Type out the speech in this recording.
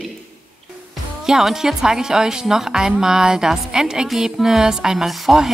Ja, und hier zeige ich euch noch einmal das Endergebnis, einmal vorher.